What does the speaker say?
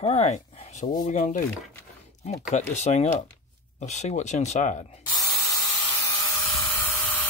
All right, so what are we gonna do? I'm gonna cut this thing up. Let's see what's inside.